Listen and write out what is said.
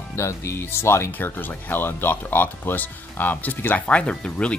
The slotting characters like Hela and Dr. Octopus, just because I find they're really